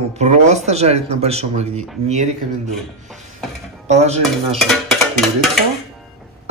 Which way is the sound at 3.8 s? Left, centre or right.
Centre.